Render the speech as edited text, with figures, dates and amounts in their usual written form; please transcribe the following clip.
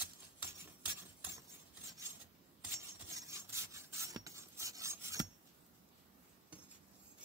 (no speech)